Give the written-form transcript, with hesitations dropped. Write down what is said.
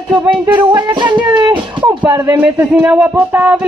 20 Uruguay a cambio de un par de meses sin agua potable.